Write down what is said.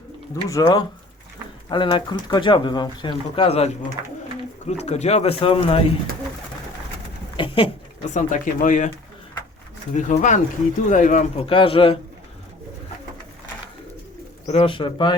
Dużo, ale na krótkodzioby wam chciałem pokazać, bo krótkodziobe są to są takie moje wychowanki. I tutaj wam pokażę. Proszę.